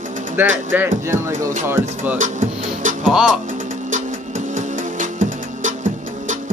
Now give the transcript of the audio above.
That generally goes hard as fuck. Pop.